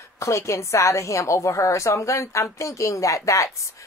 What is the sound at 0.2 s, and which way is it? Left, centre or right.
Speech, left.